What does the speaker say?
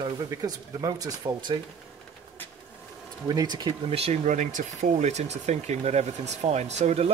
Over, because the motor's faulty, we need to keep the machine running to fool it into thinking that everything's fine. So at a